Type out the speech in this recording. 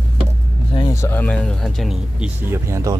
Saya soal main han ni isi ya pian.